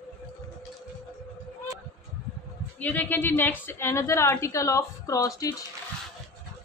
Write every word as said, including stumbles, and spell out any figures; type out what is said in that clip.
ये देखें जी, next another article of cross stitch।